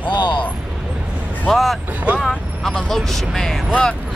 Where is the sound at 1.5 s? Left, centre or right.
Centre.